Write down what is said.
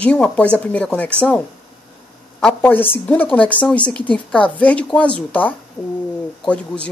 Após a primeira conexão. Após a segunda conexão, isso aqui tem que ficar verde com azul, tá? O códigozinho.